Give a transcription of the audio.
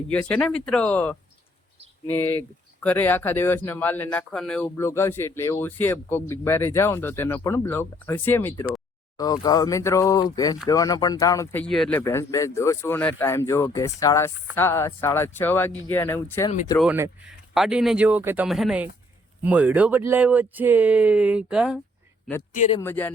ગયો છે ને મિત્રો. ને ઘરે આખા દિવસના માલને નાખવાનો એવું બ્લોગ આવશે, એટલે એવું છે, કોક દી બહાર જાઉં તો તેનો પણ બ્લોગ હશે મિત્રો. તો કહો મિત્રો, ભેંસ દોવાનો પણ ટાણું થઈ ગયું, એટલે ભેંસ ભેંસ દોશું ને ટાઈમ જોવો કે 7:30, 6:30 વાગી ગયા ને એવું છે ને મિત્રો. ને પાડીને જોવો કે તમે હે ને મોયડો બદલાયો છે કા ને અત્યારે મજા.